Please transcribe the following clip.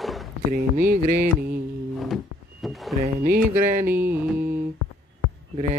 Granny granny granny granny.